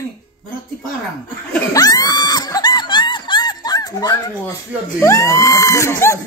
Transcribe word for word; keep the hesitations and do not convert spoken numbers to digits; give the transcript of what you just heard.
Berarti parang. Gimana nih Mas Piot deh.